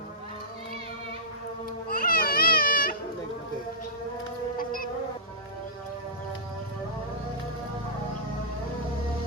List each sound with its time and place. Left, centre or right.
1.9 s children playing: left
4.5 s insect: left